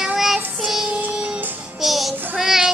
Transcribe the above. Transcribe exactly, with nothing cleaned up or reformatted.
I see.